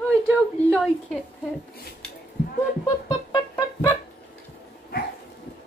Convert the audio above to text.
I don't like it, Pip.